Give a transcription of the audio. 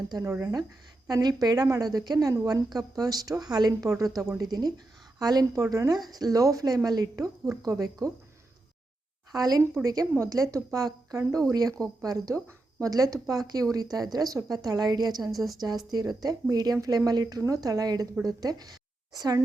ಅಂತ ನೋಡೋಣ. ನಾನಿಲ್ಲಿ ಪೇಡ ಮಾಡೋದಕ್ಕೆ ನಾನು 1 ಕಪ್ಪಷ್ಟು ಹಾಲಿನ ಪೌಡ್ರು ತೊಗೊಂಡಿದ್ದೀನಿ. ಹಾಲಿನ ಪೌಡ್ರನ್ನ ಲೋ ಫ್ಲೇಮಲ್ಲಿಟ್ಟು ಹುರ್ಕೋಬೇಕು. ಹಾಲಿನ ಪುಡಿಗೆ ಮೊದಲೇ ತುಪ್ಪ ಹಾಕ್ಕೊಂಡು ಹುರಿಯೋಕ್ಕೆ ಹೋಗಬಾರ್ದು. ಮೊದಲೇ ತುಪ್ಪ ಹಾಕಿ ಹುರಿತಾ ಇದ್ದರೆ ಸ್ವಲ್ಪ ತಳ ಹಿಡಿಯೋ ಚಾನ್ಸಸ್ ಜಾಸ್ತಿ ಇರುತ್ತೆ. ಮೀಡಿಯಮ್ ಫ್ಲೇಮಲ್ಲಿ ಇಟ್ರೂ ತಳ ಹಿಡಿದ್ಬಿಡುತ್ತೆ. ಸಣ್ಣ.